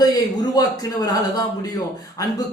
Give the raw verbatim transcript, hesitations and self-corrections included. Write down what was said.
உருவாக்கினவரால தான் முடியும். அன்பு.